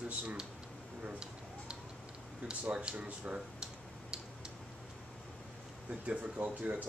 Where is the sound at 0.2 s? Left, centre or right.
Right.